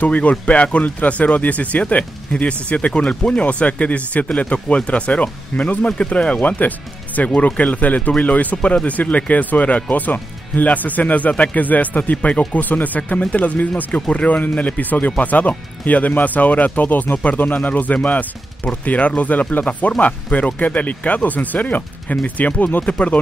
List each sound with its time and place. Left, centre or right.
0.0 s speech: left